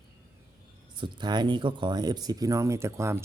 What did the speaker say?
สุดท้ายนี้ก็ขอให้ FC พี่น้องมีแต่ความ